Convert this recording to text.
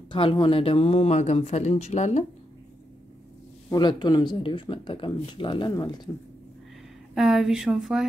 ካልሆነ ደግሞ ማገንፈል እንችላለን። ሁለቱንም ዘዴዎች መጠቀም እንችላለን ማለት ነው። Wie schon vorher.